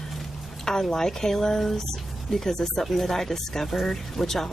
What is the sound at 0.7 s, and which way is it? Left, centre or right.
Speech, centre.